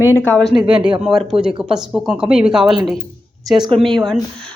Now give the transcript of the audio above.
Main కావాల్సిన ఇవే అండి. అమ్మవారి పూజకు పసుపు కుంకుమ ఇవి కావాలండి. చేసుకుని మీ.